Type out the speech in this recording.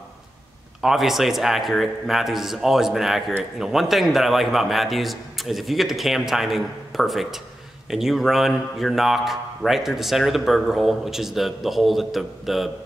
Obviously it's accurate. Mathews has always been accurate. You know, one thing that I like about Mathews is if you get the cam timing perfect and you run your nock right through the center of the burger hole, which is the hole that the